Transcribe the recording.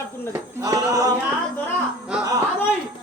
ఉన్నది. అయ్యా దొర, కాదోయ్.